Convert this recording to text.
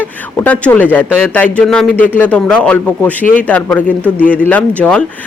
ওটা চলে যায়। তো তাই জন্য আমি দেখলে তোমরা অল্প কষিয়েই তারপরে কিন্তু দিয়ে দিলাম জল।